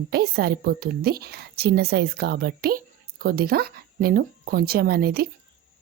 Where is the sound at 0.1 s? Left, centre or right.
Right.